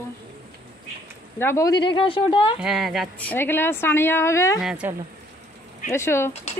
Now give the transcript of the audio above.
যা বৌদি রেখে আসো ওটা। হ্যাঁ যাচ্ছি। রেখে স্নান যাওয়া হবে। হ্যাঁ চলো এসো।